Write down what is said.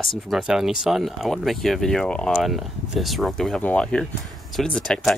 Austin from North Island Nissan. I wanted to make you a video on this Rogue that we have in the lot here. So it is a Tech Pack.